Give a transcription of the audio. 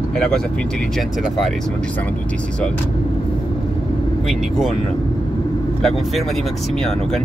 È la cosa più intelligente da fare se non ci stanno tutti questi soldi. Quindi con la conferma di Maximiano,